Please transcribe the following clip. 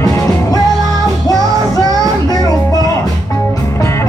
When I was a little boy.